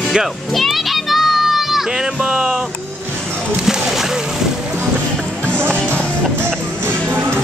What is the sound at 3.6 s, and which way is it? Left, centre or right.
Speech, centre.